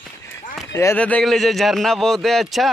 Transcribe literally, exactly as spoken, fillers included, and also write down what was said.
ये तो देख लीजिए झरना बहुत ही अच्छा।